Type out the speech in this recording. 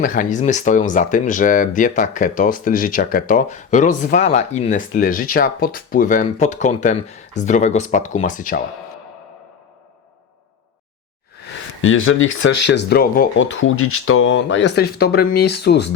Mechanizmy stoją za tym, że dieta keto, styl życia keto rozwala inne style życia pod kątem zdrowego spadku masy ciała. Jeżeli chcesz się zdrowo odchudzić, to jesteś w dobrym miejscu.